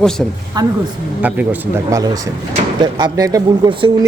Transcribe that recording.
করছেন? আমি করছি। আপনি করছেন, যাক ভালো হয়েছে। তা আপনি একটা ভুল করছে উনি।